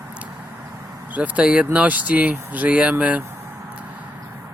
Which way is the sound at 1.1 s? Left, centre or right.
Centre.